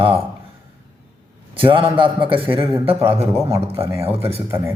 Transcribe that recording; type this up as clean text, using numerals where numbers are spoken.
ಚಿದಾನಂದಾತ್ಮಕ ಶರೀರದಿಂದ ಪ್ರಾದುರ್ಭಾವ ಮಾಡುತ್ತಾನೆ, ಅವತರಿಸುತ್ತಾನೆ.